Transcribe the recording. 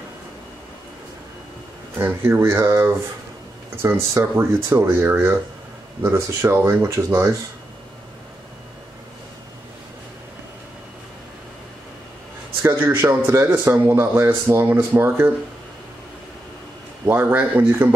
And here we have its own separate utility area. Notice the shelving, which is nice. Schedule your showing today. This home will not last long in this market. Why rent when you can buy?